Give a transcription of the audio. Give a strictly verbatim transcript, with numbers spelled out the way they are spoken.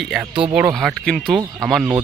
এত বড় হাট কিন্তু আমার নদী।